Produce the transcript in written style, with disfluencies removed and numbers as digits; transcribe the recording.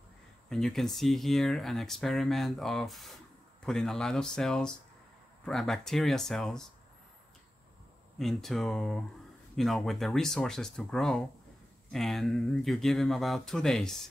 And you can see here an experiment of putting a lot of cells, bacteria cells, into, you know, with the resources to grow, and you give them about 2 days.